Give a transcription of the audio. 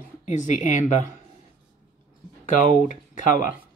Is the amber gold color.